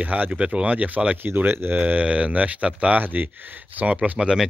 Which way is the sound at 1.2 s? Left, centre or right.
Right.